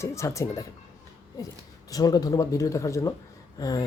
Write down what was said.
ছাড়ছি না, দেখেন এই যে। তো সকলকে ধন্যবাদ ভিডিও দেখার জন্য।